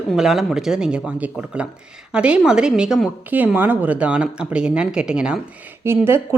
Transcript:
உங்களால் முடிஞ்சதை நீங்கள் வாங்கி கொடுக்கலாம். அதே மாதிரி மிக முக்கியமான ஒரு தானம் அப்படி என்னன்னு கேட்டிங்கன்னா, இந்த